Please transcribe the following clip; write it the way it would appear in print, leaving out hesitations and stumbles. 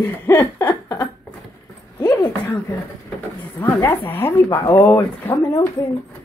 Get it, Tonka. He says, Mom, that's a heavy box. Oh, it's coming open.